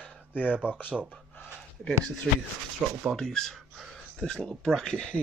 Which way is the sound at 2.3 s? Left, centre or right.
Centre.